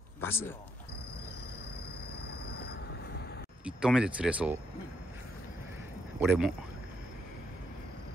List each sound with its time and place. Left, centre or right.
0.2 s speech: centre
2.4 s vehicle: left
3.6 s speech: centre
6.1 s speech: centre